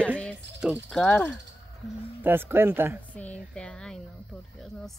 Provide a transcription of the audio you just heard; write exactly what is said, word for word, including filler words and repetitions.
Tu cara. ¿Te das cuenta? Sí, te, ay no, por Dios, no.